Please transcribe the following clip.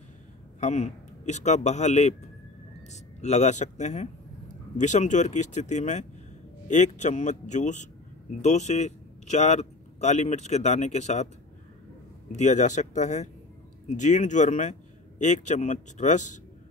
हम इसका बाह्य लेप लगा सकते हैं। विषम ज्वर की स्थिति में 1 चम्मच जूस 2 से 4 काली मिर्च के दाने के साथ दिया जा सकता है। जीर्ण ज्वर में 1 चम्मच रस।